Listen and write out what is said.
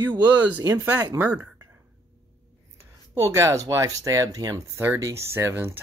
Was, in fact, murdered. Poor guy's wife stabbed him 37